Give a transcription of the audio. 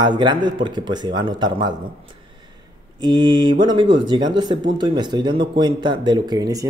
Grandes porque pues se va a notar más, ¿no? Y bueno, amigos, llegando a este punto y me estoy dando cuenta de lo que viene siendo.